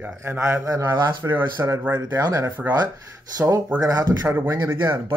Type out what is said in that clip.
Yeah, and in my last video I said I'd write it down and I forgot. So we're gonna have to try to wing it again. But